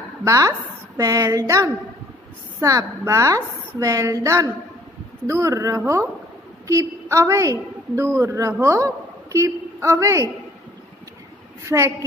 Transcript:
શાબાશ, well done. શાબાશ, well done. દૂર રહો, કીપ અવે. દૂર રહો, કીપ અવે. ફેંકી.